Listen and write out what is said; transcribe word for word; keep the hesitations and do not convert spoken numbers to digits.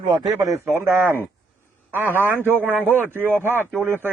เวิร์ดที่ผลิตโสมแดง อาหารชูกำลังพืชชีวภาพจุลินทรีย์